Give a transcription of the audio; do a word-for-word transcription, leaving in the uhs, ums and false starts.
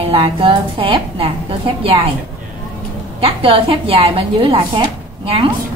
Là cơ khép nè, cơ khép dài. Các cơ khép dài bên dưới là khép ngắn.